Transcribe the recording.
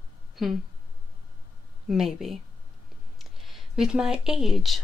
Maybe. With my age,